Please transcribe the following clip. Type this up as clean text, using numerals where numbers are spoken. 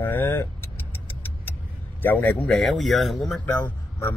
Chậu này cũng rẻ quý vị ơi, không có mắc đâu. Mà.